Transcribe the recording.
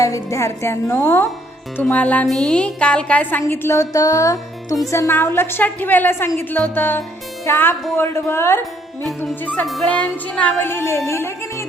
विद्यार्थ्यांनो, तुम्हाला मी काल काय सांगितलं होतं? तुमचं नाव लक्षात ठेवायला सांगितलं होतं. ह्या बोर्डवर मी तुमची सगळ्यांची नावं लिहिले. लिहिले की नाही?